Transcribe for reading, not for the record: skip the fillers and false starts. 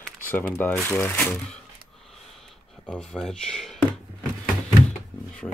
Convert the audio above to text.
7 days worth of veg in the fridge.